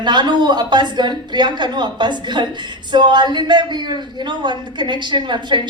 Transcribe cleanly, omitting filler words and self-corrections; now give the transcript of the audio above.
ನಾನು ಅಪ್ಪಾಸ್ girl, ಪ್ರಿಯಾಂಕಾನು ಅಪ್ಪಾಸ್ girl. So ಅಲ್ಲಿಂದ V ಒಂದು ಕನೆಕ್ಷನ್, ಒಂದು ಫ್ರೆಂಡ್ಶಿಪ್.